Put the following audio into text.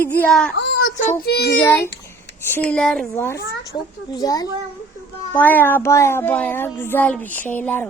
Nvidia çok güzel şeyler var. Çok güzel. Baya baya baya güzel bir şeyler.